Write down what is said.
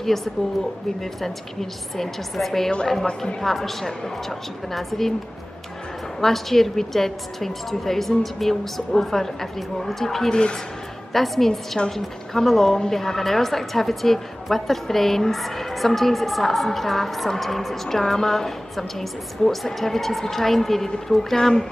Years ago, we moved into community centres as well and work in partnership with the Church of the Nazarene. Last year we did 22,000 meals over every holiday period. This means the children can come along, they have an hour's activity with their friends. Sometimes it's arts and crafts, sometimes it's drama, sometimes it's sports activities. We try and vary the programme.